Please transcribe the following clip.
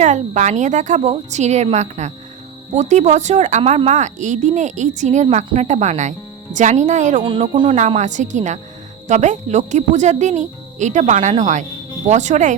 বানিয়ে দেখাবো চিঁড়ের মাখনা। প্রতি বছর আমার মা এই দিনে এই চিঁড়ের মাখনাটা বানায়। জানি না এর অন্য কোনো নাম আছে কি না, তবে লক্ষ্মী পূজার দিনই এটা বানানো হয় বছরে।